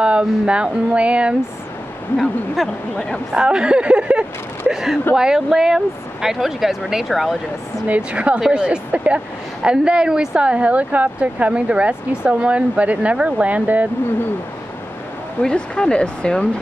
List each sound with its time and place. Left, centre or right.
0.0 s speech: right
2.1 s speech: centre
3.4 s speech: centre
7.8 s speech: right
15.4 s speech: centre